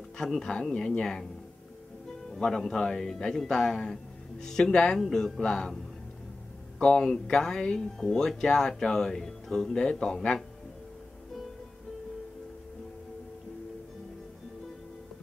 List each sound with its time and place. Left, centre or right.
0.4 s speech: centre
2.2 s music: centre
2.7 s speech: centre
5.4 s speech: centre
6.8 s speech: centre